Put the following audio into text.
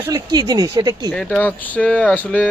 আসলে কি জিনিস, এটা কি? এটা হচ্ছে আসলে